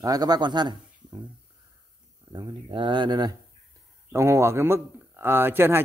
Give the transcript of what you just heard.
Đấy, các bác quan sát này. Đây này. Đồng hồ ở cái mức trên 2.